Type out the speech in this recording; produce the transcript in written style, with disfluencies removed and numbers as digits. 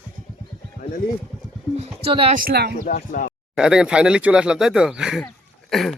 Finally চলে আসলাম। চলে আসলাম। হ্যাঁ দেখেন, ফাইনালি চলে আসলাম, তাই তো?